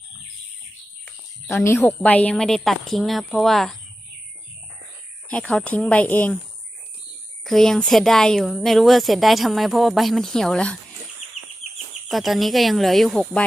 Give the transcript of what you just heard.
ตอนนี้6ใบยังไม่ได้ตัดทิ้งนะครับ เพราะว่า ให้เขาทิ้งใบเอง คือยังเสียดายอยู่ ไม่รู้ว่าเสียดายทำไม เพราะว่าใบมันเหี่ยวแล้ว ก็ตอนนี้ก็ยังเหลืออยู่6ใบ